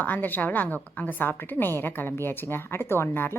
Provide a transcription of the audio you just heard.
அந்த ட்ராவல் அங்கே சாப்பிட்டுட்டு நேராக கிளம்பியாச்சுங்க. அடுத்து 1 ஹவரில்.